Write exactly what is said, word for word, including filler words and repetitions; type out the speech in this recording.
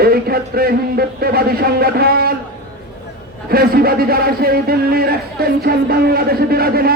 এই ক্ষেত্রে হিন্দুত্ববাদী সংগঠন, ফেসিবাদী যারা, সেই দিল্লির এক্সটেনশন বাংলাদেশে বিরাজমান।